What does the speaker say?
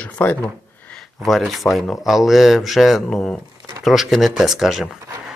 Файно, варять файно, але вже, ну, трошки не те, скажімо.